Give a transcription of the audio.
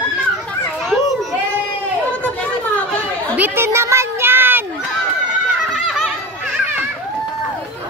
Bitin naman yan!